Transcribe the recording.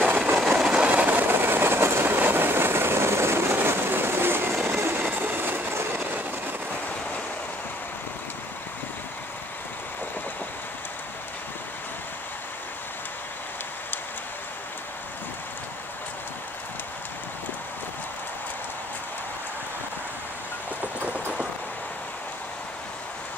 (no speech)